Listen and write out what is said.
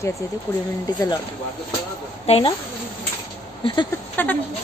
আছে 20 minute is a lot, তাই না?